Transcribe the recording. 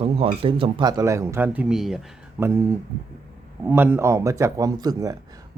สังหรณ์เซนส์สัมผัสอะไรของท่านที่มีอะมันออกมาจากความรู้สึกอะ